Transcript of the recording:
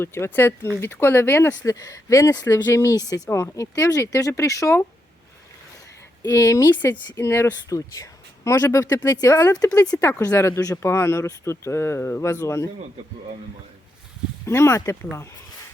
Оце відколи винесли вже місяць. О, і ти вже прийшов, і місяць і не ростуть. Може би в теплиці, але в теплиці також зараз дуже погано ростуть вазони. Все одно тепла немає. Нема тепла.